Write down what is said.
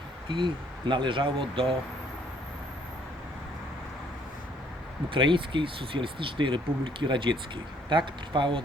I należało do Ukraińskiej Socjalistycznej Republiki Radzieckiej. Tak trwało.